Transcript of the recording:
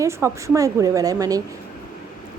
সবসময় ঘুরে বেড়ায়, মানে।